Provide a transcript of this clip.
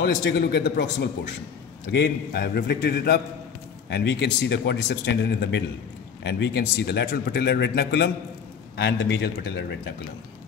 Now let's take a look at the proximal portion. Again, I have reflected it up and we can see the quadriceps tendon in the middle, and we can see the lateral patellar retinaculum and the medial patellar retinaculum.